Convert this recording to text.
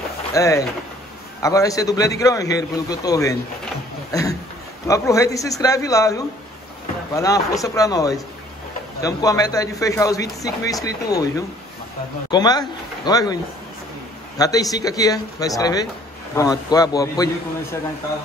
É. Agora vai ser dublê de granjeiro, pelo que eu tô vendo. Então aproveita e se inscreve lá, viu? Pra dar uma força pra nós. Estamos com a meta aí de fechar os 25 mil inscritos hoje, viu? Como é? Como é, Júnior? Já tem 5 aqui, é? Vai escrever? Pronto, qual é a boa? Pois... Quando eu chegar em casa.